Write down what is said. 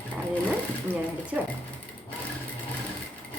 താഴെ നിന്ന് ഇങ്ങനെ അടിച്ച് വെക്കാം.